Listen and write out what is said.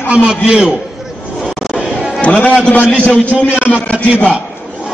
Ama vyeo? Mnataka tubadilishe uchumi ama katiba?